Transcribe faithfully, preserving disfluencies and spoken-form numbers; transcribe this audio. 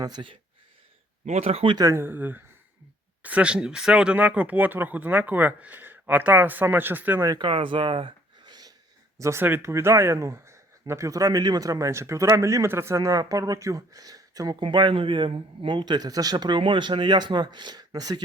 Ну от рахуйте, е, все ж все одинакове, по отворах одинакове, а та сама частина, яка за, за все відповідає, ну, на півтора міліметра менше. Півтора міліметра — це на пару років цьому комбайнові молотити. Це ще при умові, ще не ясно, наскільки.